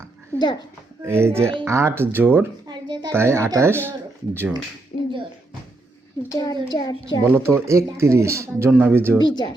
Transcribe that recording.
জোড়। এই যে 8 জোড়, তাই 28 জোড়। বলো তো 31 জোড় না বিজোড়? বিজোড়।